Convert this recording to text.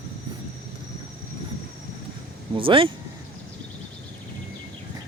Музей?